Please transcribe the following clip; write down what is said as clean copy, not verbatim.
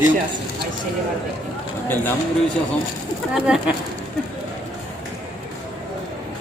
എല്ലാം ഒരു വിശ്വാസം. അതെ.